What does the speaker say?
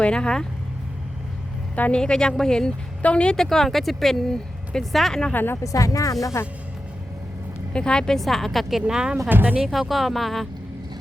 วยนะคะ ตอนนี้ก็ยังไม่เห็น ตรงนี้แต่ก่อนก็จะเป็นสระเนาะค่ะเนาะเป็นสระน้ำเนาะค่ะ คล้ายๆเป็นสระกักเก็บน้ำอะค่ะ ตอนนี้เขาก็มา